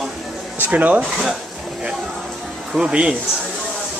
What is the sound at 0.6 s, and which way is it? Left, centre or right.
Speech, right.